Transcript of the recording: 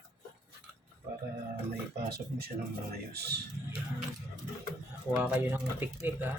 Para maipasok mo siya ng maayos. Yan. Kuha kayo ng technique ha.